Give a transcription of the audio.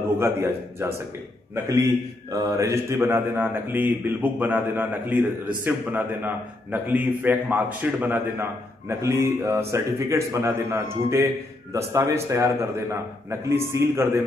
धोखा दिया जा सके। नकली रजिस्ट्री बना देना, नकली बिल बुक बना देना, नकली रिसिप्ट बना देना, नकली फेक मार्कशीट बना देना, नकली सर्टिफिकेट्स बना देना, झूठे दस्तावेज तैयार कर देना, नकली सील कर देना।